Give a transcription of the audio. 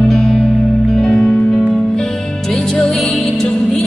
追求一种。